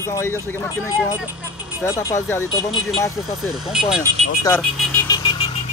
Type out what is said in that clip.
Aí, já chegamos aqui no encontro. Certo, rapaziada? Então vamos demais, meus parceiros. Acompanha. Olha os caras.